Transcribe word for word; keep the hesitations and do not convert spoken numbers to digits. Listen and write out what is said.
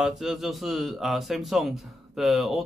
啊，这就是啊 Samsung 的。